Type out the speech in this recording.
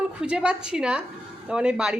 খুঁজে পাচ্ছি না, মানে বাড়ি।